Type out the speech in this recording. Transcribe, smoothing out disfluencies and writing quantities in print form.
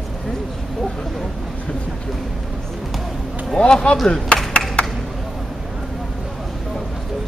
Վախ ապրել։